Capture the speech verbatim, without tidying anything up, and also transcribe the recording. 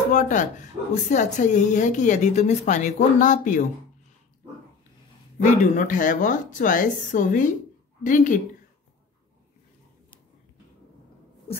Water. उससे अच्छा यही है कि यदि तुम इस पानी को ना पियो। We do not have a choice, so we drink it.